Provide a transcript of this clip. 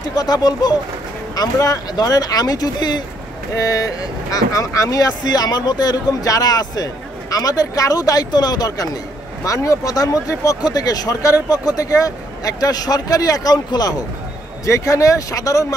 কথা বলবো, আমরা ধরেন আমি যদি আমি আছি, আমার মতো এরকম যারা আছে, আমাদের কারো দায়িত্ব নেওয়া দরকার নেই। মাননীয় প্রধানমন্ত্রীর পক্ষ থেকে, সরকারের পক্ষ থেকে একটা সরকারি অ্যাকাউন্ট খোলা হোক, যেখানে সাধারণ।